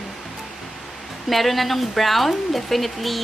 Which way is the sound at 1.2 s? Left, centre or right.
Centre.